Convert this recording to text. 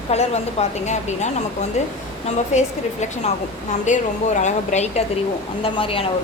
Colour வந்து பார்த்திங்க அப்படின்னா நமக்கு வந்து நம்ம ஃபேஸ்க்கு ரிஃப்ளெக்ஷன் ஆகும். அப்படியே ரொம்ப ஒரு அழகாக பிரைட்டாக தெரியும். அந்த மாதிரியான ஒரு.